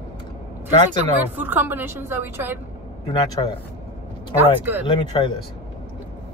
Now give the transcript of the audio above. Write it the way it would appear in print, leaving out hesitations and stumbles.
That's a no. Weird food combinations that we tried. Do not try that. All right, good. Let me try this.